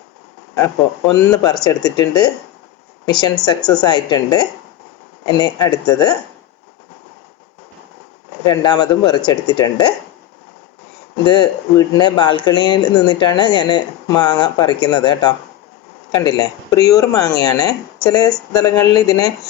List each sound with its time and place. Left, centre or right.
0.6 s speech: centre
8.4 s speech: centre
11.3 s speech: centre